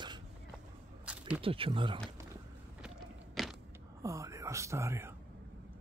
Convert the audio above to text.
Pitaću naravno. Ali je ostario.